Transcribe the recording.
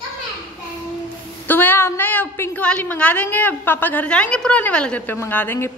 तुम्हें हमने अब पिंक वाली मंगा देंगे, अब पापा घर जाएंगे पुराने वाले घर पे मंगा देंगे।